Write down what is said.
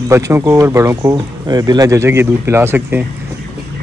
बच्चों को और बड़ों को बिला झिझक ये दूध पिला सकते हैं।